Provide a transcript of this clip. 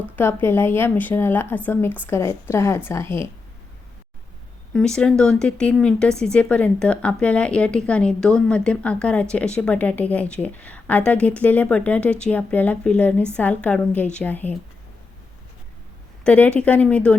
फक्त आपल्याला या मिश्रणाला असं मिक्स करत राहायचं आहे. मिश्रण 2 ते 3 मिनटं शिजेपर्यंत आपल्याला या ठिकाणी 2 मध्यम आकाराचे असे बटाटे घ्यायचे. आता घेतलेल्या बटाट्याची आपल्याला पिलरने साल काढून घ्यायची आहे. तर या ठिकाणी मी दोन्ही